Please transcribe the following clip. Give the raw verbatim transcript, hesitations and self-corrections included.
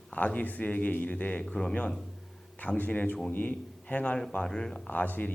아기스에게 이르되 그러면 당신의 종이 행할 바를 아시리.